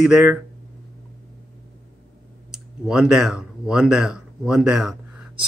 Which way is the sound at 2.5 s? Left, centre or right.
Centre.